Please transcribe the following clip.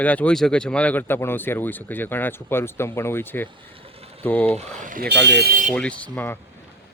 કદાચ હોઈ શકે છે, મારા કરતાં પણ હોશિયાર હોઈ શકે છે. ઘણા છુપા રુસ્તમ પણ હોય છે. તો એ કાલે પોલીસમાં.